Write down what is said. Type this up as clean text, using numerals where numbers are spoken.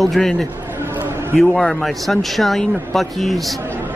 Children, You Are My Sunshine, Buc-ee's.